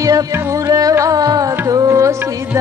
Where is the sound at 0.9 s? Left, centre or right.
Right.